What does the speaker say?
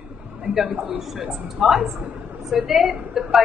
And go with all your shirts and ties. So they're the